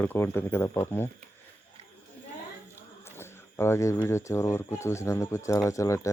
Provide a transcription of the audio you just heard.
పడుకో ఉంటుంది కదా పాపము. అలాగే వీడియో చివరి వరకు చూసినందుకు చాలా చాలా.